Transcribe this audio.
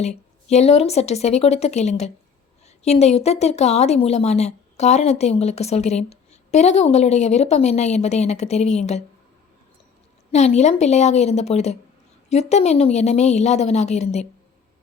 எல்லோரும் சற்று செவி கொடுத்து கேளுங்கள். இந்த யுத்தத்திற்கு ஆதி மூலமான காரணத்தை உங்களுக்கு சொல்கிறேன். பிறகு உங்களுடைய விருப்பம் என்ன என்பதை எனக்கு தெரிவியுங்கள். நான் இளம் பிள்ளையாக இருந்த பொழுது யுத்தம் என்னும் எண்ணமே இல்லாதவனாக இருந்தேன்.